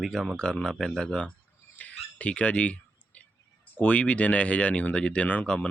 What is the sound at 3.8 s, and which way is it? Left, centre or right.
Speech, left.